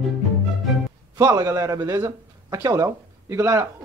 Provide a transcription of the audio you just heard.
Fala galera, beleza? Aqui é o Léo. E galera,